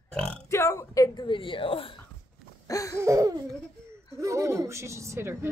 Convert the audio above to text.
Don't end the video. Oh, she just hit her head.